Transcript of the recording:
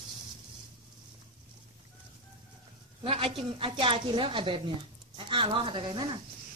แล้วไอ้จึงอาจารย์ที่แล้วไอ้แบบเนี้ยไอ้อาล้อหัดอะไรนั่นน่ะ